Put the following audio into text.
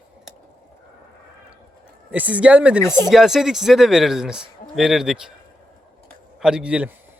E siz gelmediniz. Siz gelseydik size de verirdiniz. Verirdik. Hadi gidelim.